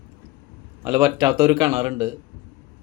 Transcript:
നല്ല പറ്റാത്തൊരു കിണറുണ്ട്.